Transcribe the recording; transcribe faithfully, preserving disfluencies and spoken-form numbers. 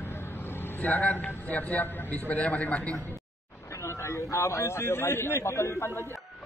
Silakan siap-siap di sepedanya masing-masing. Habis ini.